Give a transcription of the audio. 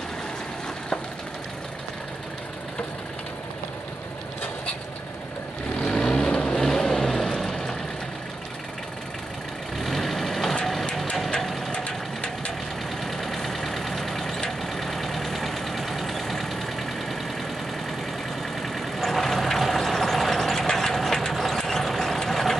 (no speech)